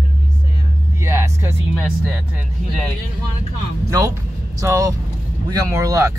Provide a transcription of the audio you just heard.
Gonna be sad. Yes, because he missed it and he didn't. He didn't want to come. Nope. So we got more luck.